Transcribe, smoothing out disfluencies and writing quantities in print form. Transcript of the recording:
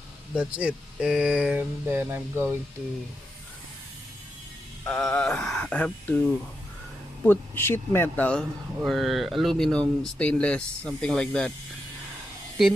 That's it. And then I'm going to I have to put sheet metal or aluminum, stainless, something like that, thin.